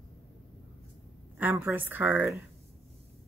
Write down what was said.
Empress card.